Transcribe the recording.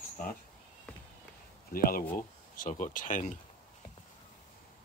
Stud for the other wall. So I've got 10.